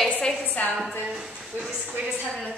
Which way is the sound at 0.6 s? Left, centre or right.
Left.